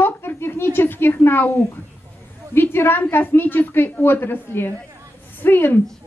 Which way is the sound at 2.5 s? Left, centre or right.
Left.